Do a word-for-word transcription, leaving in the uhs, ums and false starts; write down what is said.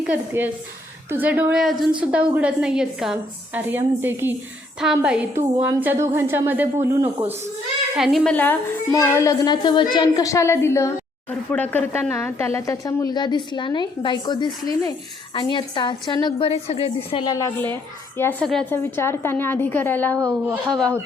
करतेस? तुझे डोळे अजूनसुद्धा उघडत नाही आहेत का? आर्या म्हणते की थांब बाई, तू आमच्या दोघांच्यामध्ये बोलू नकोस. ह्यांनी मला मग लग्नाचं वचन कशाला दिलं? घरपुडा करताना त्याला त्याचा मुलगा दिसला नाही, बायको दिसली नाही आणि आत्ता अचानक बरे सगळे दिसायला लागले. या सगळ्याचा विचार त्याने आधी करायला हव हवा होता.